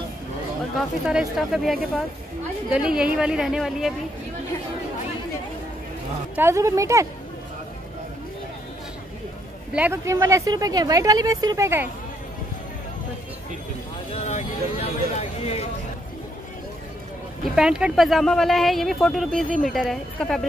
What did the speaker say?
और काफ़ी सारा स्टफ है भैया के पास। गली यही वाली रहने वाली है अभी। 40 रुपये मीटर। ब्लैक और क्रीम वाले 80 रुपये के हैं, वाइट वाले भी 80 रुपये का है। ये पैंट कट पजामा वाला है, ये भी 40 रुपीज़ ही मीटर है। इसका फैब्रिक।